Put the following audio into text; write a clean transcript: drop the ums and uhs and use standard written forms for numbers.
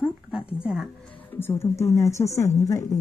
Phút các bạn thính giả. Một số thông tin chia sẻ như vậy để.